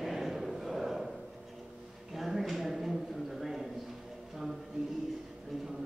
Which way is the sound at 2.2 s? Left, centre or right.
Centre.